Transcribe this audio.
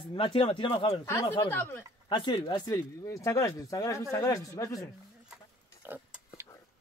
من تیرم خبر، تیرم خبر. هستی بری، هستی بری. سنگارش بزن، سنگارش بزن، سنگارش بزن، بزن.